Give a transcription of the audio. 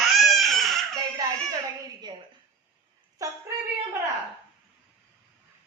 ദാ ഇവിടെ അടി തുടങ്ങിയിരിക്കുകയാണ്. സബ്സ്ക്രൈബ് ചെയ്യാൻ പറ.